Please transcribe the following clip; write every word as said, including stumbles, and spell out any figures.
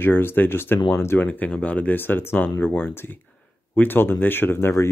They just didn't want to do anything about it. They said it's not under warranty. We told them they should have never